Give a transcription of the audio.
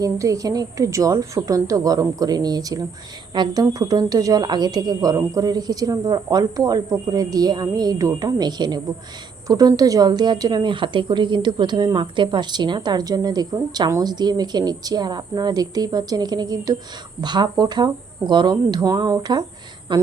কিন্তু এখানে একটু জল ফুটন্ত গরম করে নিয়েছিলাম। একদম ফুটন্ত জল আগে থেকে গরম করে রেখেছিলাম। এবার অল্প অল্প করে দিয়ে আমি এই ডোটা মেখে নেব। ফুটন্ত জল দেওয়ার জন্য আমি হাতে করে কিন্তু প্রথমে মাখতে পারছি না, তার জন্য দেখুন চামচ দিয়ে মেখে নিচ্ছি। আর আপনারা দেখতেই পাচ্ছেন এখানে কিন্তু ভাপ ওঠা, গরম ধোঁয়া ওঠা। আমি।